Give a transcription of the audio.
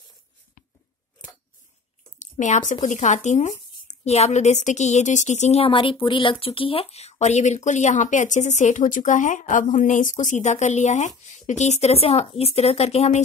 मैं आप सबको दिखाती हूँ। ये आप लोग देख सकते हैं कि ये जो स्टिचिंग है हमारी पूरी लग चुकी है और ये बिल्कुल यहाँ पे अच्छे से सेट हो चुका है। अब हमने इसको सीधा कर लिया है क्योंकि इस तरह करके हमने।